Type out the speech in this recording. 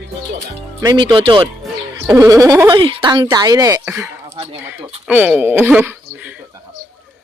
ไม่มีตัวจด โอ้ยตั้งใจแหละ เอาผ้าแดงมาจด โอ้ ไม่มีตัวจดนะครับ